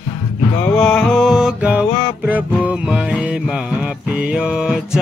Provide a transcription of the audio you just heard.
गवा हो गवा प्रभु महिमा पियो।